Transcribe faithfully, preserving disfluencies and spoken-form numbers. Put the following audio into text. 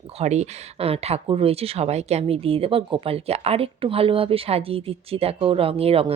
ঘরে ঠাকুর রয়েছে সবাইকে আমি দিয়ে দেবো। গোপালকে আরেকটু ভালোভাবে সাজিয়ে দিচ্ছি, দেখো রঙে রঙা।